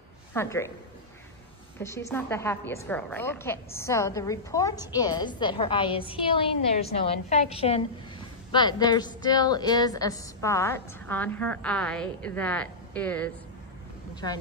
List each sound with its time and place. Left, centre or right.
0.3 s a woman's voice: centre
1.8 s a woman's voice: centre